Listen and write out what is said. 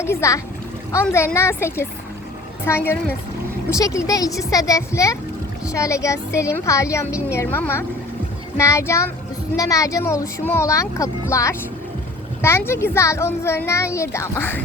Güzel. 10 üzerinden 8. Sen görünmüyorsun. Bu şekilde içi sedefli. Şöyle göstereyim. Parlıyor mu bilmiyorum ama. Mercan, üstünde mercan oluşumu olan kabuklar. Bence güzel. 10 üzerinden 7 ama.